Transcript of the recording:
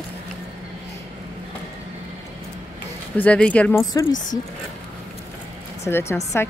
Vous avez également celui-ci. Ça doit être un sac.